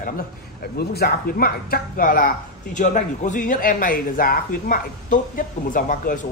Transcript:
Lắm rồi. Đấy, với mức giá khuyến mại chắc là thị trường này chỉ có duy nhất em này là giá khuyến mại tốt nhất của một dòng vang cơ số.